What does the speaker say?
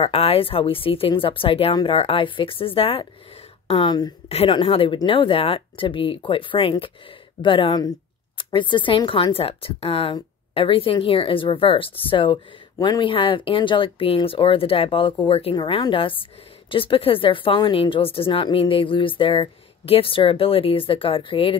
Our eyes, how we see things upside down, but our eye fixes that. I don't know how they would know that, to be quite frank, but it's the same concept. Everything here is reversed. So when we have angelic beings or the diabolical working around us, just because they're fallen angels does not mean they lose their gifts or abilities that God created.